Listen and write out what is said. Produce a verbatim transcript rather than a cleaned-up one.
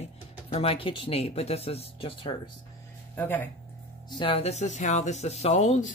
For my KitchenAid, but this is just hers. Okay, so this is how this is sold.